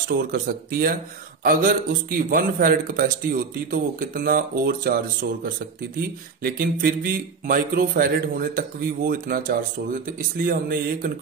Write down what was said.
Store कर सकती है। अगर उसकी 1 फैरेड कैपेसिटी होती तो वो कितना और चार्ज स्टोर कर सकती थी, लेकिन फिर भी माइक्रोफैरेड होने तक भी वो इतना चार्ज स्टोर करती। तो इसलिए हमने ये